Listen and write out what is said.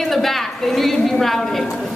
In the back, they knew you'd be rowdy.